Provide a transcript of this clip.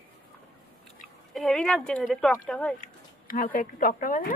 Heavy লাগছে খেতে, টকটা হয় হালকা একটু টকটা হয় না।